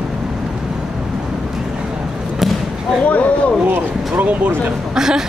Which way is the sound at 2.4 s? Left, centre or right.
Centre.